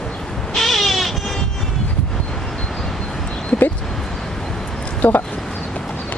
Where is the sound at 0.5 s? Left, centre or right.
Centre.